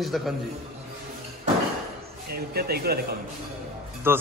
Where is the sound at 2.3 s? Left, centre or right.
Right.